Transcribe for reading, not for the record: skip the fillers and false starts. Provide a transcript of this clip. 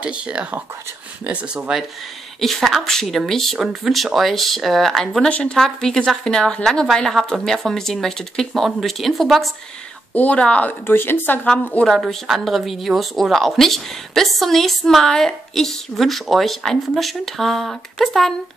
Oh Gott, es ist soweit. Ich verabschiede mich und wünsche euch einen wunderschönen Tag. Wie gesagt, wenn ihr noch Langeweile habt und mehr von mir sehen möchtet, klickt mal unten durch die Infobox oder durch Instagram oder durch andere Videos oder auch nicht. Bis zum nächsten Mal. Ich wünsche euch einen wunderschönen Tag. Bis dann.